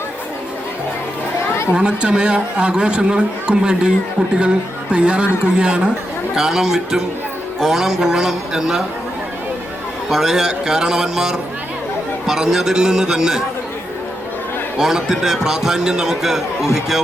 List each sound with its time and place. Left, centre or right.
1.7 s a man's voice: centre
10.1 s a man's voice: centre
14.8 s a man's voice: centre